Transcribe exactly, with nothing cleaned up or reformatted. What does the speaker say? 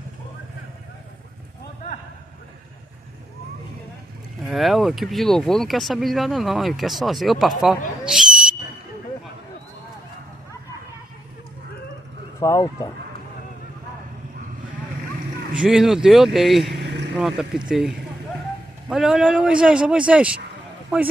É, a equipe de louvor não quer saber de nada não, ele quer sozinho. Opa, falta. Falta. Juiz não deu, dei. Pronto, apitei. Olha, olha, olha, Moisés, Moisés. Moisés.